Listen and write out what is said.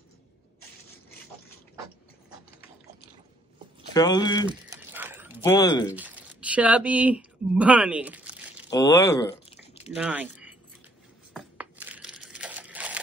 Chubby Bunny. Chubby Bunny. 11. 9.